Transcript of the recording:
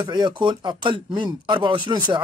يكون أقل من 24 ساعة.